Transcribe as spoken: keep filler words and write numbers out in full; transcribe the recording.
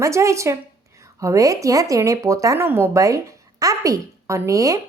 જાય છે. હવે ત્યાં તેણે પોતાનો મોબાઈલ આપી અને.